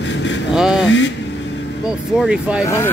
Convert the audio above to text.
About 4,500.